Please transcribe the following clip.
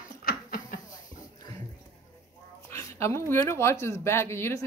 I'm gonna watch this back and you're gonna see.